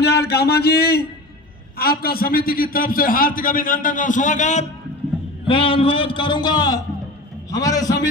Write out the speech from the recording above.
Gamma जी, आपका समिति की तरफ से हार्दिक अभिनंदन और स्वागत। मैं अनुरोध करूंगा हमारे समिति।